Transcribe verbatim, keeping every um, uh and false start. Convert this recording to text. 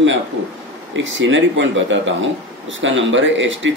मैं आपको एक सीनरी पॉइंट बताता हूँ, उसका नंबर है एस टी।